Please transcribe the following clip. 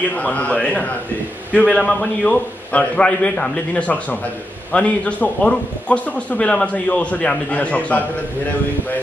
भन्नुभयो हैन, त्यो बेलामा पनि यो ट्राइबेट हामीले दिन सक्छौँ। अनि जस्तो अरू कस्तो कस्तो बेलामा चाहिँ यो औषधि हामीले दिन सक्छौँ? बाख्रा धेरै विक भए।